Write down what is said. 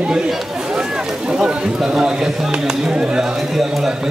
Notamment à Gassin-les-Ménils, on l'a arrêté avant la fête.